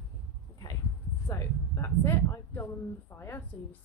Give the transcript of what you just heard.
Okay, so that's it. I've done the fire, so you've